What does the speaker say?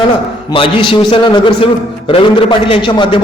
माजी शिवसेना नगरसेवक रवींद्र पाटील यांच्या माध्यमातून.